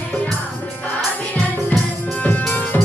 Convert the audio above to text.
आपका अभिनंदन।